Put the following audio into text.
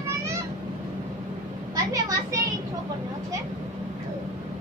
बाद में वहां से ही थ्रो करना, ओके?